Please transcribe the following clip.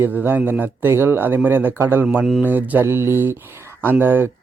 இதுதான் இந்த நத்தைகள். அதே மாதிரி அந்த கடல் மண், ஜல்லி, அந்த.